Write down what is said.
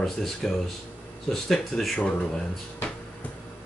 As this goes. So stick to the shorter lens.